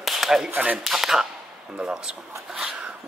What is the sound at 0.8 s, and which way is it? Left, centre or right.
Speech, centre.